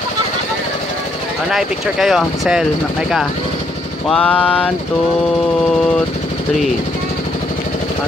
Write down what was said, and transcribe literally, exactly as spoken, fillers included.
O, na, picture kayo. Sel, Maika. One, two, three.